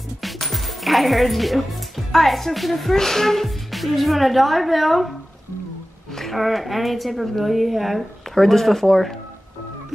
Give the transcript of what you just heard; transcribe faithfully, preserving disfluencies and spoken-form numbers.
I heard you. All right, so for the first one, you just want a dollar bill or any type of bill you have. Heard this before.